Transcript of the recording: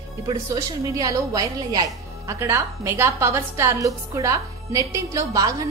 ఇప్పుడు సోషల్ మీడియాలో వైరల్ అయ్యాయి. అక్కడ mega power star looks కూడా నెట్టింట్లో బాగా.